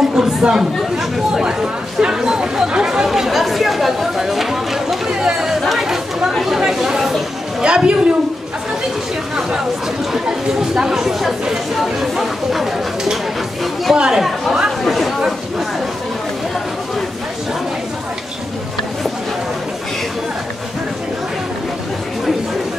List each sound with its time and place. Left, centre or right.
0.0 s chatter: centre
0.9 s speech: centre
5.6 s chatter: centre
6.6 s speech: centre
7.6 s a woman's voice: centre
10.2 s speech: centre
13.9 s speech: centre